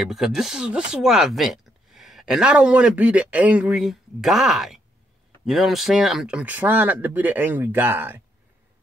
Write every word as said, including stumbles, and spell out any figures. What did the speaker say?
Because this is this is where I vent. And I don't want to be the angry guy. You know what I'm saying? I'm, I'm trying not to be the angry guy.